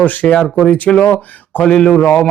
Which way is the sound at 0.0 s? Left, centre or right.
Left.